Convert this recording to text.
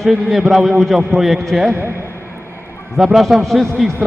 Czynnie brały udział w projekcie. Zapraszam wszystkich.